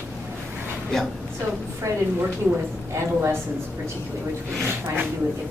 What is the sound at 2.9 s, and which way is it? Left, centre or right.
Speech, right.